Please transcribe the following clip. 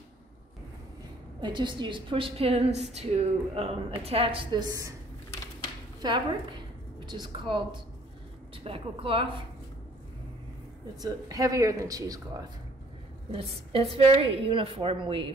I just used push pins to attach this fabric, which is called tobacco cloth. It's heavier than cheesecloth. And it's very uniform weave.